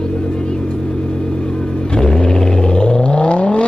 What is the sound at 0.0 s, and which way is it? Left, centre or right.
Vehicle, centre.